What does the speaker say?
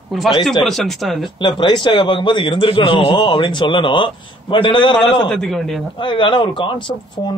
ஒரு first impressions தான் இது. இல்ல, பிரைஸ் டேக்க பார்க்கும்போது இருந்திருக்கணும் அப்படின்னு சொல்லணும். பட் என்னதான் இருந்தாலும் மனசை தேத்திக்க வேண்டியதுதான். இது ஆனா ஒரு கான்செப்ட் ஃபோன்.